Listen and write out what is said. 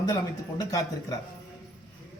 பந்தல் அமைத்துக் கொண்டு காத்திருக்கிறார்.